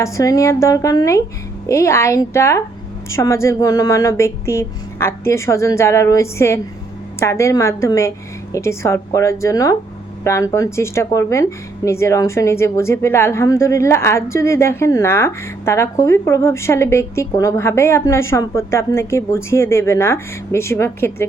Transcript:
আশ্রয় নেওয়ার দরকার নেই। এই আইনটা সমাজের গণ্যমান্য ব্যক্তি, আত্মীয় স্বজন যারা রয়েছে তাদের মাধ্যমে এটি সলভ করার জন্য প্রাণপণ চেষ্টা করবেন। নিজের অংশ নিজে বুঝে পেলে আলহামদুলিল্লাহ। আর যদি দেখেন না, তারা খুবই প্রভাবশালী ব্যক্তি, কোনোভাবেই আপনার সম্পত্তি আপনাকে বুঝিয়ে দেবে না বেশিরভাগ ক্ষেত্রে।